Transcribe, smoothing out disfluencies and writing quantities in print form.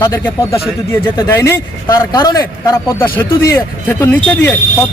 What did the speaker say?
তাদেরকে পদ্মা সেতু দিয়ে যেতে দেয়নি। তার কারণে তারা পদ্মা সেতু দিয়ে, সেতুর নিচে দিয়ে।